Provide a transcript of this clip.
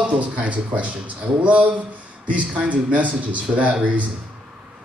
Those kinds of questions. I love these kinds of messages for that reason.